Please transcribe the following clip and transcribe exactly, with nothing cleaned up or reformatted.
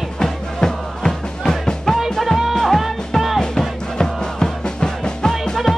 改革反対。改革。